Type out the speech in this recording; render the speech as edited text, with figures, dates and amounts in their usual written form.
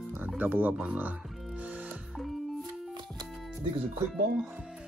I double up on the, I think it's a quick ball.